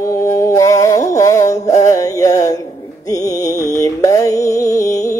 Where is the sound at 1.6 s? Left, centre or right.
Left.